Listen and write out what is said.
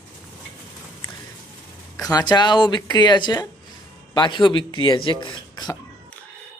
খাঁচাও বিক্রি আছে, পাখিও বিক্রি আছে।